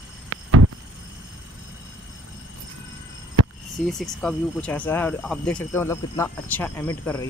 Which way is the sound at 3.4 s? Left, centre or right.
Right.